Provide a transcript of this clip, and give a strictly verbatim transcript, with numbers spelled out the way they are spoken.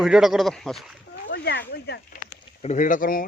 ভিডিওটা করে দাও, আসো। ওই যাক, ওই যাক। একটু ভিডিওটা করো।